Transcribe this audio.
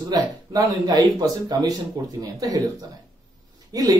ನಾನು ನಿನ್ಗೆ 5% ಕಮಿಷನ್ ಕೊಡ್ತೀನಿ ಅಂತ ಹೇಳಿರ್ತಾನೆ. ಇಲ್ಲಿ.